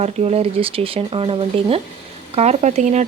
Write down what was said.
ஆர்டிஓவில் registration ஆன வண்டிங்க. Car பார்த்தீங்கன்னா.